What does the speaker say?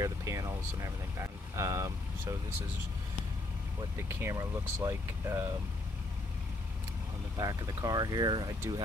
The panels and everything back. So this is what the camera looks like on the back of the car here. I do